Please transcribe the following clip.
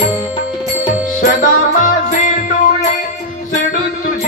सदा माझे डोळे चढू तुझी.